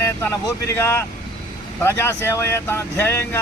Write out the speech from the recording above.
తన ఊపిరిగా, ప్రజాసేవయే తన ధ్యేయంగా.